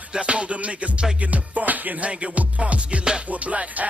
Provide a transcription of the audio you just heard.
That's for them niggas faking the funk and hanging with punks, get left with black.